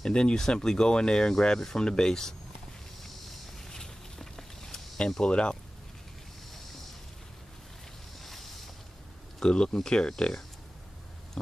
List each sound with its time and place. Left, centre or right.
0.0 s speech: left
3.5 s walk: centre
5.2 s speech: left
8.2 s a sound: centre
9.4 s speech: left